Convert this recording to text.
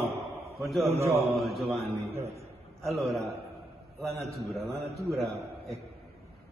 Buongiorno, Giovanni. Grazie. Allora, la natura è